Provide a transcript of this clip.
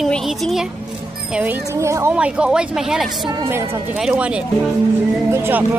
We're eating here. Yeah, we're eating here. Oh my god, why is my hair like Superman or something? I don't want it. Good job, bro.